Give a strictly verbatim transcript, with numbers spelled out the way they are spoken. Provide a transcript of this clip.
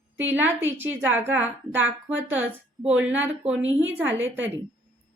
तिला तिची जागा दाखवतच बोलणार कोणीही झाले तरी.